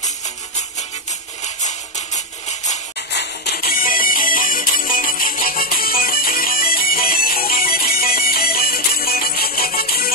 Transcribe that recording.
(no speech)